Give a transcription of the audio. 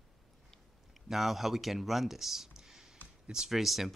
Now how we can run this? It's very simple.